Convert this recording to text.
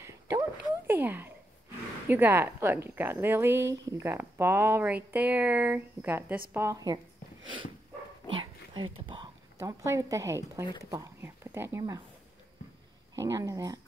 Don't do that. You got, look, you got Lily. You got a ball right there. You got this ball. Here. Here, play with the ball. Don't play with the hay. Play with the ball. Here, put that in your mouth. Hang on to that.